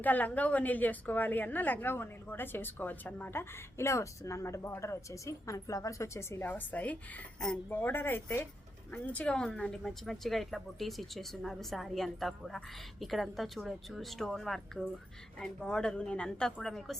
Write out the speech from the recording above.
ఇంకా లంగా ఓనీలు చేసుకోవాలి అన్న లంగా ఓనీలు కూడా చేసుకోవచ్చు అనమాట. ఇలా వస్తుంది అనమాట. బార్డర్ వచ్చేసి మనకి ఫ్లవర్స్ వచ్చేసి ఇలా వస్తాయి. అండ్ బార్డర్ అయితే మంచిగా ఉందండి. మంచి మంచిగా ఇట్లా బుటీస్ ఇచ్చేస్తున్నారు శారీ అంతా కూడా. ఇక్కడంతా చూడొచ్చు stone work and border. నేనంతా కూడా మీకు.